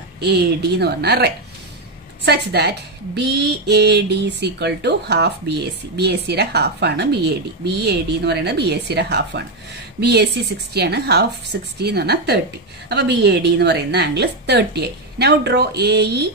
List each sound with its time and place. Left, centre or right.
0.2 s speech: right